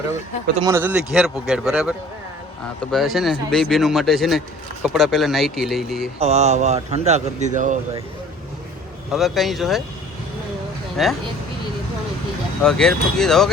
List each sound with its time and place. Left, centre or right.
0.5 s speech: centre
6.1 s speech: right
9.1 s speech: centre
11.0 s speech: centre
12.6 s speech: centre